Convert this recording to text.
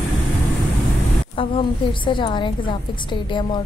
अब हम फिर से जा रहे हैं गज़ाफी स्टेडियम और।